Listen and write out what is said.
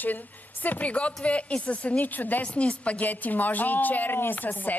Се приготвя и с едни чудесни спагети, може и черни с.